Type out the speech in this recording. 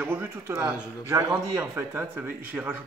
Revu toute la. J'ai agrandi en fait, hein, j'ai rajouté.